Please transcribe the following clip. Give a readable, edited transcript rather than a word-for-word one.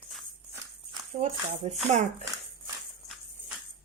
Słodkawy smak.